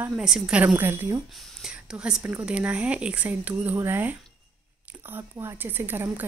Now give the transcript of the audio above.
मैं सिर्फ गर्म कर रही हूँ। तो हस्बैंड को देना है। एक साइड दूध हो रहा है और पोहा अच्छे से गर्म कर।